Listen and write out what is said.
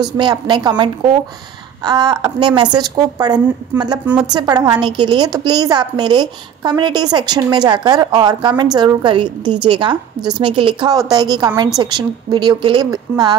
में अपने कमेंट को, अपने मैसेज को मतलब मुझसे पढ़वाने के लिए, तो प्लीज़ आप मेरे कम्युनिटी सेक्शन में जाकर और कमेंट ज़रूर कर दीजिएगा, जिसमें कि लिखा होता है कि comment section video के लिए।